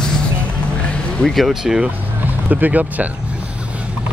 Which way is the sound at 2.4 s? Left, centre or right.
Right.